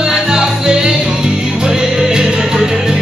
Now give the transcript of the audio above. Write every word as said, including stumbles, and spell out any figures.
When I say.